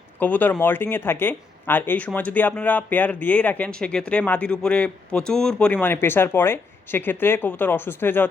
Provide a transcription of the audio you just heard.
কবুতর মল্টিংয়ে থাকে। আর এই সময় যদি আপনারা পেয়ার দিয়েই রাখেন, সেক্ষেত্রে মাদির উপরে প্রচুর পরিমাণে প্রেশার পড়ে, সেক্ষেত্রে কবুতর অসুস্থ হয়ে যাওয়ার।